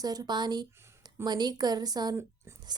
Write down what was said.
पानी मनी कर।